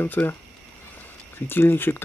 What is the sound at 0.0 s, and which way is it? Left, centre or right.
Speech, left.